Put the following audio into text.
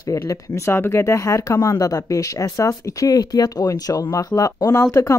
Verilib. Müsabiqədə hər komandada 5 əsas, 2 ehtiyat oyunçu olmaqla 16.